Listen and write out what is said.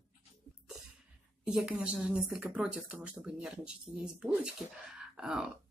Я, конечно же, несколько против того, чтобы нервничать и есть булочки.